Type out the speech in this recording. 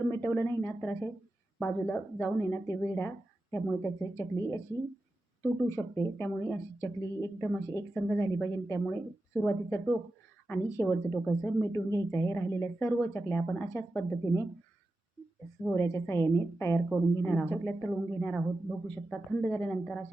मिटवलं नाही ना तर असे बाजूला जाऊन येणार ते वेढा, त्यामुळे त्याची चकली अशी तुटू शकते. त्यामुळे अशी चकली एकदम अशी एकसंघ झाली पाहिजे. त्यामुळे सुरुवातीचं टोक आणि शेवटचं टोक असं मिटून घ्यायचं आहे. राहिलेल्या सर्व चकल्या आपण अशाच पद्धतीने सोऱ्याच्या साहाय्याने तयार करून घेणार आहोत. चकल्या तळून घेणार आहोत. बघू शकता थंड झाल्यानंतर अशा.